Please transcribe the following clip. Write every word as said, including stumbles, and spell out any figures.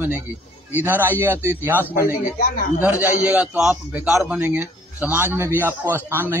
बनेगी। इधर आइएगा तो इतिहास बनेगी, उधर जाइएगा तो आप बेकार बनेंगे, समाज में भी आपको स्थान नहीं।